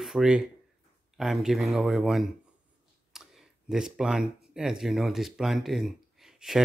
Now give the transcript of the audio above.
Free. I'm giving away one. This plant, as you know, this plant in.